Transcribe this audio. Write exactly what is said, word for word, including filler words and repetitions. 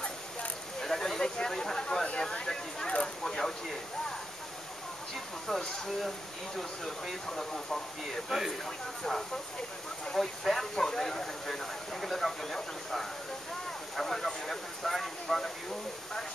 大家由此可以判断，这个三峡地区的生活条件、基础设施依旧是非常的不方便，非常之差。For example, ladies and gentlemen, take a look up your left hand side. Have a look up your left hand side in front of you.